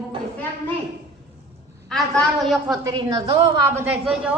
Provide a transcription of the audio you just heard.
છે કે નહીં? આ ઝારો 31 નો જો, આ બધા જોજો.